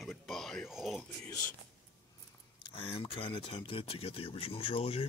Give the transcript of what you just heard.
I would buy all of these. I am kind of tempted to get the original trilogy.